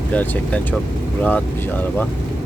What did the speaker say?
Gerçekten çok rahat bir araba.